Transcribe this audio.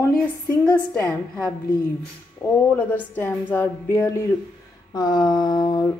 Only a single stem have leaves. All other stems are barely.